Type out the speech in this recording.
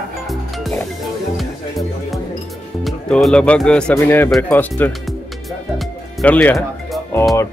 तो लगभग सभी ने ब्रेकफास्ट कर लिया है और।